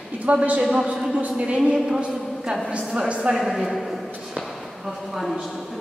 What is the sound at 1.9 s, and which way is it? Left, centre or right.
A woman's voice, right.